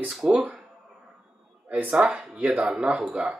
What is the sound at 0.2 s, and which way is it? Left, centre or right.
Speech, right.